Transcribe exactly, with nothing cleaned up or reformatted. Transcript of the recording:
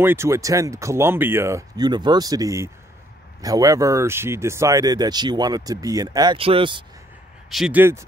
Going to attend Columbia University. However, she decided that she wanted to be an actress. She did.